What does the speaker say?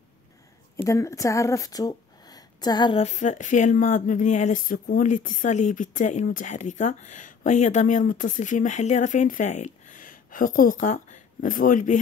إذا تعرفت، تعرف فعل ماض مبني على السكون لاتصاله بالتاء المتحركة وهي ضمير متصل في محل رفع فاعل. حقوق مفعول به.